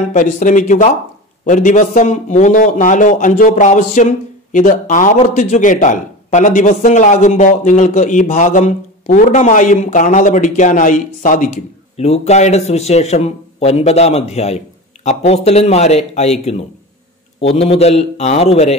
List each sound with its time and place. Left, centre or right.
0.1 s a man's voice: left